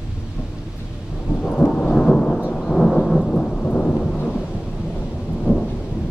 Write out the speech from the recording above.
(no speech)